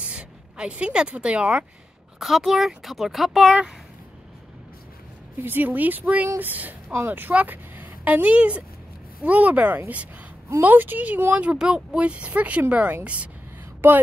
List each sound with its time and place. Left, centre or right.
0.0 s speech: centre
2.1 s speech: centre
5.4 s a woman's voice: right
11.5 s speech: centre
13.8 s speech: right